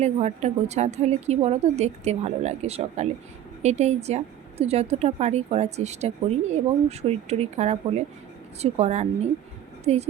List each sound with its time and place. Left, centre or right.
0.0 s a woman's voice: right